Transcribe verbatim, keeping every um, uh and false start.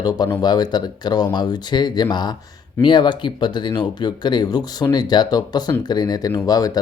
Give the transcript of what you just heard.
રોપાનું વાવેતર કરવામાં આવ્યું છે, જેમાં મિયાવાકી પદ્ધતિનો ઉપયોગ કરી વૃક્ષોની જાતો પસંદ કરીને તેનું વાવેતર.